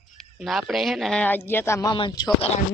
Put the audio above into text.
ને આપણે હે ને આજ ગયા તા મામા છોકરા.